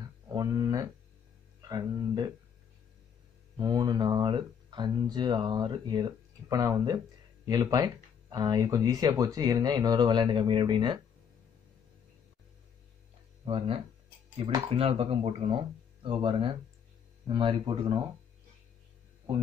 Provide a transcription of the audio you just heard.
1 2 3 4 5 6 7. இப்போ நான் வந்து 7 பாயிண்ட். இது கொஞ்சம் ஈஸியாக போச்சு. இருங்க, இன்னொரு விளையாண்டு கம்மி அப்படின்னு பாருங்க. இப்படி பின்னால் பக்கம் போட்டுக்கணும். இதோ பாருங்க, இந்த மாதிரி போட்டுக்கணும்.